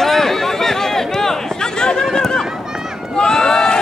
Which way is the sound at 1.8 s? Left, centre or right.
Centre.